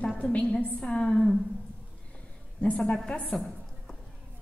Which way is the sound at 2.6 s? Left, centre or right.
Left.